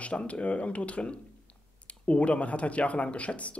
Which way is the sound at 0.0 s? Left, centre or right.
Left.